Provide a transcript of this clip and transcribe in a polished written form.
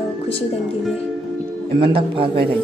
Khushi thakibi. Iman tak bhal pai thaki.